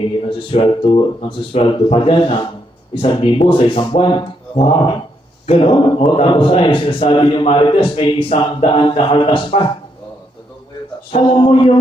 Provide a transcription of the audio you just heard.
Nagsusweldo pa dyan ng 1,000 sa isang buwan. Wow. Ganon? O, tapos na yung sinasabi ni Marites, may 100 na kaltas pa. Oo, totoo po yun. Alam mo yung